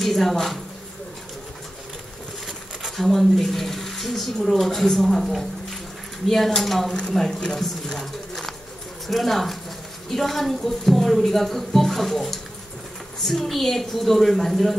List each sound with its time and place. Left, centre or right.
0.0 s speech: centre
2.4 s speech: centre
6.9 s speech: centre